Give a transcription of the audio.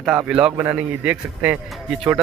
था व्लॉग बनाने, ये देख सकते हैं ये छोटा।